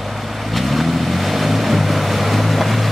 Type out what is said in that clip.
(no speech)